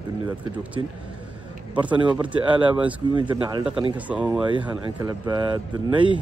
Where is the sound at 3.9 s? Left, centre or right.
Centre.